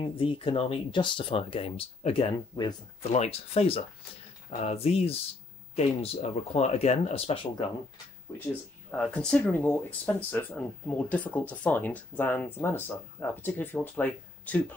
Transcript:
The Konami Justifier games, again with the light phaser. These games require, again, a special gun, which is considerably more expensive and more difficult to find than the Menacer, particularly if you want to play two